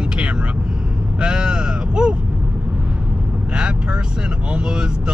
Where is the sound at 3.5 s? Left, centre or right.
Right.